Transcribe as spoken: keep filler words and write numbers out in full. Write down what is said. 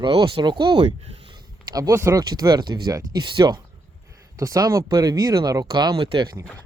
Або сороковий, або сорок четвертий взяти. І все. То саме перевірена роками техніка.